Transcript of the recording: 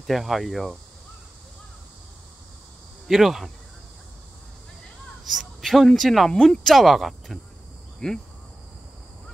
대하여 이러한 편지나 문자와 같은, 응?